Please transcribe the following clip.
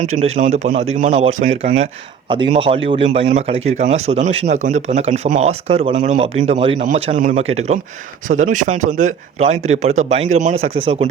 ஜென்ரேஷனில் வந்து பார்த்தீங்கன்னா அதிகமான அவார்ட்ஸ் வாங்கியிருக்காங்க. அதிகமாக ஹாலிவுட்லேயும் பயங்கரமாக கலக்கியிருக்காங்க. ஸோ தனுஷ்னாக்கு வந்து பார்த்தீங்கன்னா கன்ஃபார்மாக ஆஸ்கார் வழங்கணும் அப்படின்ற மாதிரி நம்ம சேனல் மூலமாக கேட்டுக்கிறோம். ஸோ தனுஷ் ஃபேன்ஸ் வந்து ராயன் 3 படத்தை பயங்கரமான சக்ஸஸாக கொண்டு